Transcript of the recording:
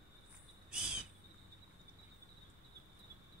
(no speech)